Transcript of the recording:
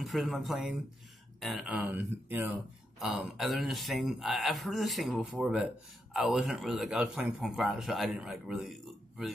Prismaplane, and you know, I learned this thing. I've heard this thing before, but I wasn't really like, I was playing punk rock, so I didn't like really